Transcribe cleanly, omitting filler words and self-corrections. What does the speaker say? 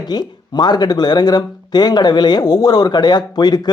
மார்க்கெட்டுக்குள்ள இறங்குறோம். தேங்காய் விலையை ஒவ்வொரு ஒரு கடையாக போயிட்டு.